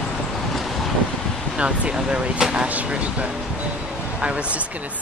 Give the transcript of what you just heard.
No, it's the other way to Ashbury, but I was just gonna